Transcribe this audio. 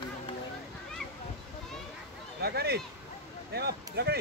Dragani, nema, Dragani.